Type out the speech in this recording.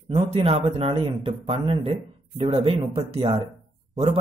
144 into 12 divide by 36. ஒரு.